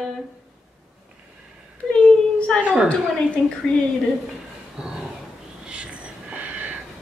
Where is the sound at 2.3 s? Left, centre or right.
Centre.